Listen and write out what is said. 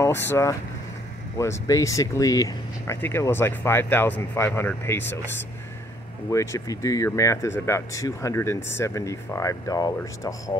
Was basically, I think it was like 5,500 pesos, which if you do your math is about $275 to haul.